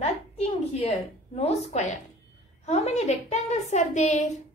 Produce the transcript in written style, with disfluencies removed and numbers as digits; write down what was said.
Nothing here, no square. How many rectangles are there?